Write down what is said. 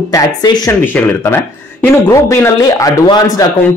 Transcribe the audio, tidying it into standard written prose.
Taxation ವಿಷಯಗಳಿರ್ತವೆ. ಇನ್ನು group B ನಲ್ಲಿ advanced accounting.